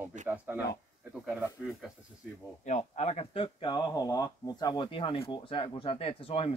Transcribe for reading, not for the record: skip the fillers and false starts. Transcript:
Pitäisi tänään etukädellä pyyhkäistä se sivu. Joo, äläkä tökkää aholaa, mutta sä voit ihan niinku, kun sä teet se sohimisen.